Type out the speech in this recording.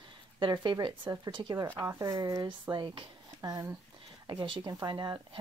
that are favorites of particular authors, like I guess you can find out.